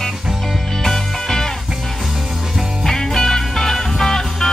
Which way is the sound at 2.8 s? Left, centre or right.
Centre.